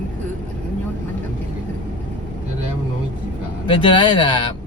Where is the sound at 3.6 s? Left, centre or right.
Centre.